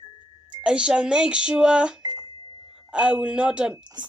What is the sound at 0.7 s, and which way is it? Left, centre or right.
Speech, centre.